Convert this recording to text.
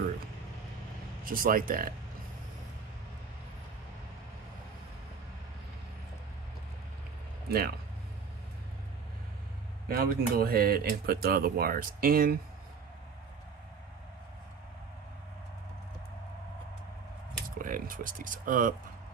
Through, just like that. Now we can go ahead and put the other wires in. Let's go ahead and twist these up.